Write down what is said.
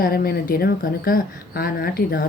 దినము కనుక ఆనాటి.